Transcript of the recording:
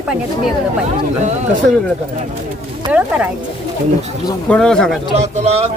पाण्यात वेगळं पाहिजे. कसं वेगळं करायचं? सगळं करायचं. कोणाला सांगायचं?